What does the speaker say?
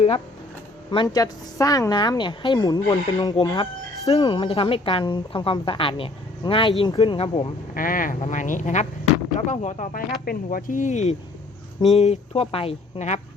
ครับ มันจะสร้างน้ำเนี่ยให้หมุนวนเป็นวงกลมครับ ซึ่งมันจะทำให้การทำความสะอาดเนี่ยง่ายยิ่งขึ้นครับผม ประมาณนี้นะครับ แล้วก็หัวต่อไปครับเป็นหัวที่ มีทั่วไปนะครับ